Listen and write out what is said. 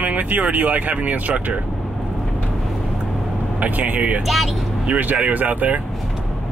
Coming with you, or do you like having the instructor? I can't hear you. Daddy. You wish Daddy was out there?